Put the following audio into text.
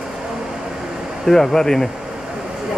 Hyvän värinen.